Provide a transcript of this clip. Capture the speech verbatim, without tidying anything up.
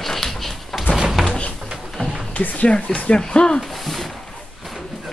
Qu'est-ce qu'il y a? Qu'est-ce qu'il y a? Oh.